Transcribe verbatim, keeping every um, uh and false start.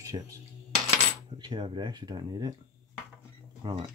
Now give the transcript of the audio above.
Chips. Put the key over there because we don't need it. Right.